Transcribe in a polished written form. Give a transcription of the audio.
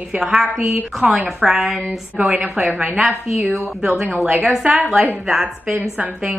Feel happy, calling a friend, going to play with my nephew, building a Lego set. Like that's been something